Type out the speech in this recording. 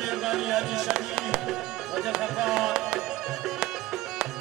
مہربانی حاجی شبیر، واجہ ظفر۔